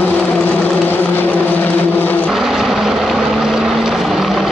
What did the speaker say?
(no speech)